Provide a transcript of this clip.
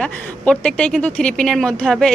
প্রত্যেকটাই কিন্তু থ্রি পিনের মধ্যে হবে।